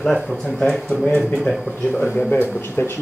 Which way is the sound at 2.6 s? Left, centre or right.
Left.